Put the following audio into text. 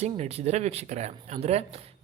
ನಡೆಸಿದ್ದಾರೆ ವೀಕ್ಷಕರೇ. ಅಂದರೆ.